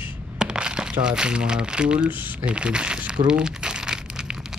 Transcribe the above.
Tsaka ating mga tools, ay tools, screw.